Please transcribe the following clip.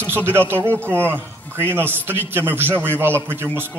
709 року Україна століттями вже воювала проти.